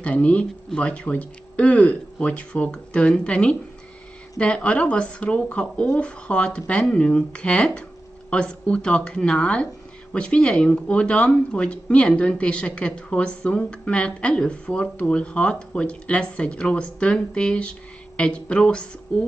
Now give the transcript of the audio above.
Dönteni, vagy hogy ő hogy fog dönteni, de a ravasz róka óvhat bennünket az utaknál, hogy figyeljünk oda, hogy milyen döntéseket hozzunk, mert előfordulhat, hogy lesz egy rossz döntés, egy rossz út.